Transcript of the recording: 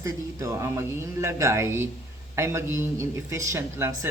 Dito, ang magiging lagay ay magiging inefficient lang sila.